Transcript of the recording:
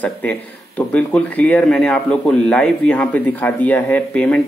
सकते हैं। तो बिल्कुल क्लियर मैंने आप लोग को लाइव यहाँ पे दिखा दिया है। पेमेंट।